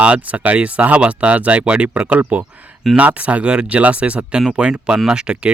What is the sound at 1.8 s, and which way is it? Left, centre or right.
Speech, right.